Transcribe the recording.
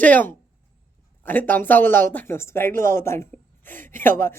విషయం అని థమ్సాపులు తాగుతాడు, స్ప్రైట్లు తాగుతాడు.